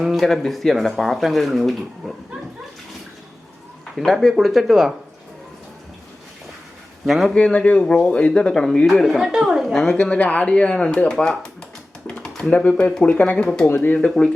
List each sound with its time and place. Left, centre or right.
0.0 s speech: centre
3.9 s speech: centre
7.0 s speech: centre
7.3 s speech: centre
9.0 s speech: centre
10.2 s speech: left
12.0 s typing: left
12.5 s speech: centre
13.1 s speech: left
13.3 s speech: centre
13.8 s speech: left